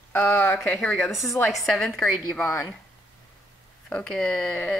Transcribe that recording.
Okay, here we go. This is like 7th grade Yvonne. Focus.